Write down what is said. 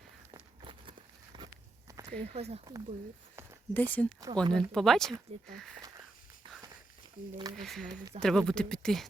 Я його загубив. Десь він. Он він побачив? Літав. Я його знову Треба буде загубив. піти.